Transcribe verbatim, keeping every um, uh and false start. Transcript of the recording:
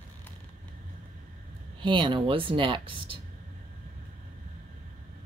Hannah was next.